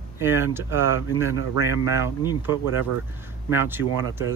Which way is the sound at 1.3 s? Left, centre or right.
Left.